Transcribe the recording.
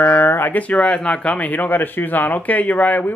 I guess Uriah's not coming. He don't got his shoes on. Okay, Uriah, we